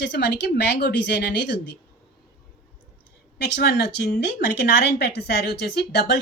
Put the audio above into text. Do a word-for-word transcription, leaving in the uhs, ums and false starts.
వచ్చేసి మనకి mango design అనేది ఉంది. నెక్స్ట్ వన్ వచ్చింది మనకి నారాయణపేట శారీ వచ్చేసి డబల్.